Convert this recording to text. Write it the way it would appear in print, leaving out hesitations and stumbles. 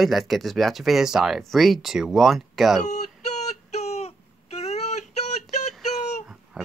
Let's get this reaction video started. 3, 2, 1, go.